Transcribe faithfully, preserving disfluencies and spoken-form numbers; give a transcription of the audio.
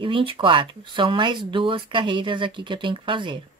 E vinte e quatro. São mais duas carreiras aqui que eu tenho que fazer.